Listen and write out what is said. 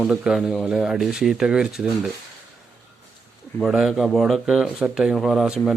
കൊണ്ടിരിക്കുകയാണ്. അതുപോലെ അടിയിൽ ഷീറ്റൊക്കെ വിരിച്ചിട്ടുണ്ട്. ഇവിടെ കബോർഡൊക്കെ സെറ്റായി. ഫറാസിമെന്റ്.